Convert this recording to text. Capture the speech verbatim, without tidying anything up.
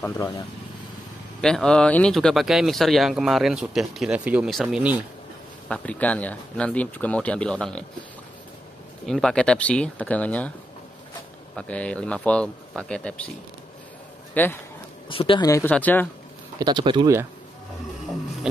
Kontrolnya. Oke, uh, ini juga pakai mixer yang kemarin sudah direview, mixer mini pabrikan ya. Nanti juga mau diambil orang ya. Ini pakai Type C tegangannya, pakai lima volt, pakai Type C. Oke, sudah hanya itu saja. Kita coba dulu ya.